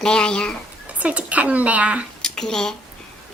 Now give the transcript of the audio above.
레아야. 솔직한 레아. 그래.